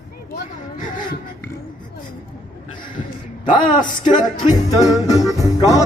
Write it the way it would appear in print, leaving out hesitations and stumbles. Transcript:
Parce que la truite, quand